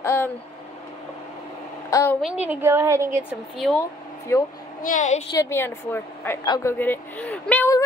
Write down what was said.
We need to go ahead and get some fuel. Fuel? Yeah, it should be on the floor. Alright, I'll go get it. Man, we